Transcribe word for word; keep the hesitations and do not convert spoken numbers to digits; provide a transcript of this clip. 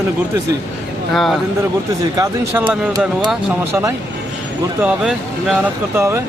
ঘুরতেছি। হ্যাঁ। কদিন ধরে ঘুরতেছি, কাজ ইনশাল্লাহ মিলে যাবে বাবা, সমস্যা নাই। ঘুরতে হবে, মেহনত করতে হবে।